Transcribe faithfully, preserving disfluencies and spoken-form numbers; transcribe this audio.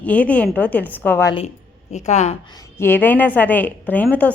ఏది ఏంటో తెలుసుకోవాలి. ఇక ఏదైనా సరే ప్రేమతో.